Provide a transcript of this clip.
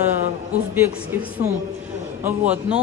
узбекских сум. Вот, но